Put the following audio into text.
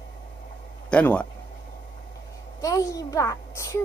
Then what? Then he brought two.